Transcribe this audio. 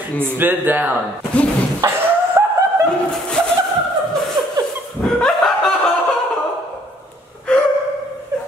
Spit down.